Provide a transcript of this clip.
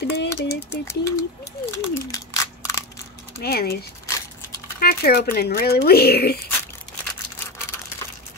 Man, these packs are opening really weird.